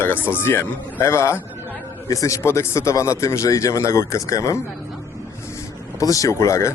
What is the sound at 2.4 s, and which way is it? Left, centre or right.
A man's voice, left.